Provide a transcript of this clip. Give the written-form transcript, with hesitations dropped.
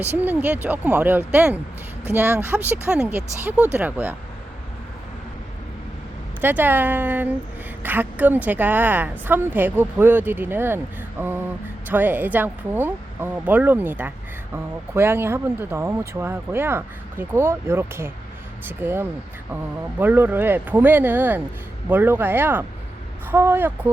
심는 게 조금 어려울 땐 그냥 합식하는 게 최고더라고요. 짜잔! 가끔 제가 선배구 보여드리는 저의 애장품 멀로입니다. 고양이 화분도 너무 좋아하고요. 그리고 요렇게 지금 멀로를 봄에는 멀로가요 허옇고.